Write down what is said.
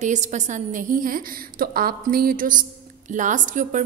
Test पसंद नहीं है तो आपने ये जो लास्ट के ऊपर।